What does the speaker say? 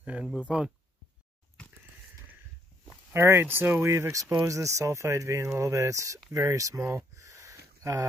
And move on. Alright, so we've exposed this sulphide vein a little bit. It's very small.